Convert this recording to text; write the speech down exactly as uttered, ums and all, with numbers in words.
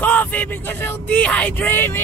Coffee because it'll dehydrate me.